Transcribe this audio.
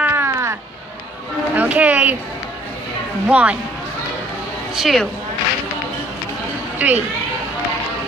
Okay. 1, 2, 3.